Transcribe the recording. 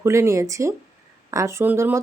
খুলে নিয়েছি। আর সুন্দর মতো।